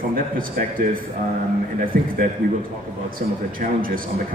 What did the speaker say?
From that perspective, and I think that we will talk about some of the challenges on the